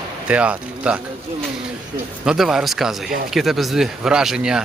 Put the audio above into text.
Театру. Так. Ну давай, розказуй, які в тебе враження.